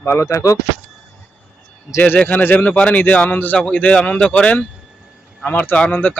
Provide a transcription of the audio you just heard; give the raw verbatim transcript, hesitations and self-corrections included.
ভালো থাকুক। যে যেখানে যেমনি পারেন ঈদের আনন্দ ঈদের আনন্দ করেন। আমার তো আনন্দ।